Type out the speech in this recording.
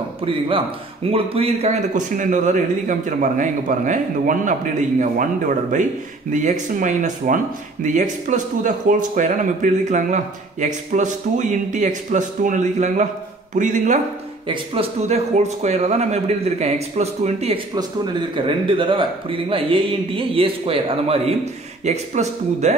புரியுதுங்களா? உங்களுக்கு புரியிருக்காங்க. இந்த கொஸ்டின் இன்னொரு தடவை எழுதி காமிக்கிற பாருங்க. இங்கே பாருங்க, இந்த 1 அப்படி எழுதிங்க. 1 டிவைடட் பை இந்த x minus 1, இந்த x plus 2 the whole ஸ்கொயரை நம்ம எப்படி எழுதிக்கலாங்களா? X plus 2 into x plus 2ன்னு எழுதிக்கலாங்களா? புரியுதுங்களா? X plus 2 the whole ஸ்கொயரை தான் நம்ம எப்படி எழுதியிருக்கேன்? X plus 2 into x plus 2ன்னு எழுதியிருக்கேன் ரெண்டு தடவை. புரியுதுங்களா? A into A, A square. அந்த மாதிரி x plus 2 the